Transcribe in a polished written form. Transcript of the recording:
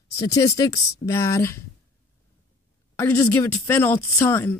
Statistics, bad. I could just give it to Finn all the time.